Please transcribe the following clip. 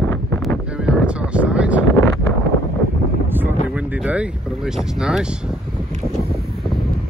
Here we are at our site. Slightly windy day, but at least it's nice.